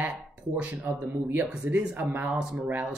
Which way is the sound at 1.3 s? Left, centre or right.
Right.